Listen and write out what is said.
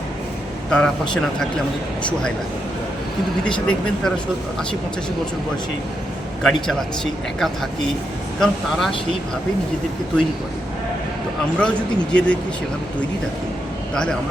তারা পাশে না থাকলে আমাদের অসহায় লাগে। কিন্তু বিদেশে দেখবেন তারা 80-85 বছর বয়সে গাড়ি চালাচ্ছে, একা থাকে, কারণ তারা সেইভাবে নিজেদেরকে তৈরি করে। তো আমরাও যদি নিজেদেরকে সেভাবে তৈরি রাখি, তাহলে আমরা।